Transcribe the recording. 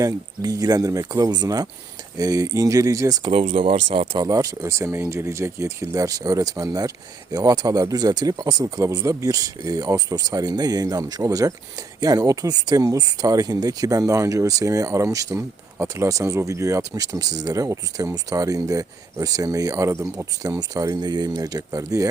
Bilgilendirme kılavuzuna inceleyeceğiz. Kılavuzda varsa hatalar ÖSYM inceleyecek, yetkililer, öğretmenler, o hatalar düzeltilip asıl kılavuzda 1 Ağustos tarihinde yayınlanmış olacak. Yani 30 Temmuz tarihinde, ki ben daha önce ÖSYM'yi aramıştım. Hatırlarsanız o videoyu atmıştım sizlere. 30 Temmuz tarihinde ÖSYM'yi aradım. 30 Temmuz tarihinde yayınlayacaklar diye.